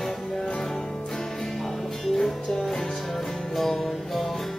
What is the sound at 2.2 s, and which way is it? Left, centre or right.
Music, centre.